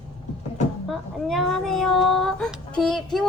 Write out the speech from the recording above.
아, 안녕하세요. 비.